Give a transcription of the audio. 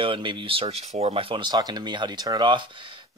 And maybe you searched for my phone is talking to me, how do you turn it off?